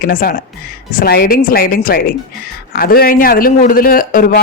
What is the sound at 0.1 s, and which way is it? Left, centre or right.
A man's voice, left.